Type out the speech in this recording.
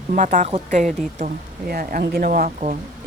Matakot kayo dito. Kaya ang ginawa ko,